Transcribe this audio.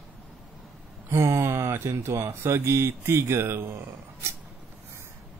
Ha, macam tu ah. Segi tiga.